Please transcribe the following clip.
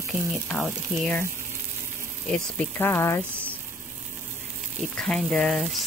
Looking it out here, it's because it kind of